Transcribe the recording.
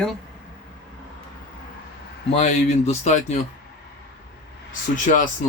Має він достатньо сучасну.